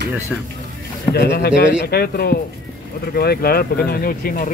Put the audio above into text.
Ya está. Ya, acá hay otro que va a declarar porque no venido Chino.